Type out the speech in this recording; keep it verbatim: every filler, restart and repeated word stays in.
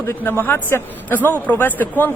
Будуть намагатися знову провести конкурс.